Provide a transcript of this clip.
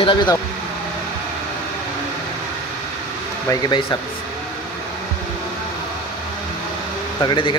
भी था भाई के भाई सब तगड़े दिख।